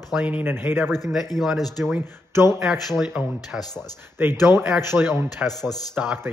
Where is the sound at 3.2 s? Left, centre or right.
Centre.